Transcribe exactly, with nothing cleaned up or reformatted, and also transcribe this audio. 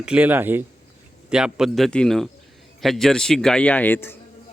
म्हटलेलं आहे त्या पद्धतीनं ह्या जर्सी गायी आहेत.